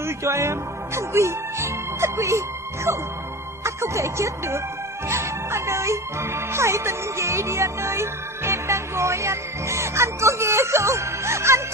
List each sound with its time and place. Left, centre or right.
0.0 s speech: right